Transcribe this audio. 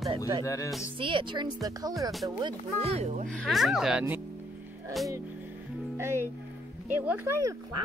Blue that is. You see, it turns the color of the wood blue. Isn't that neat? It looks like a cloud.